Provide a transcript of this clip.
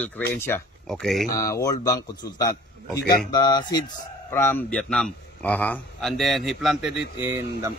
Creencia. Okay. World Bank consultant. He got the seeds from Vietnam. And then he planted it in the